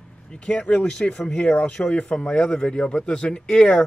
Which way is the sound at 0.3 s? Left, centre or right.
Left.